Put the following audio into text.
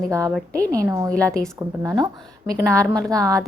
కాబట్టి నేను ఇలా తీసుకుంటున్నాను. మీకు నార్మల్గా.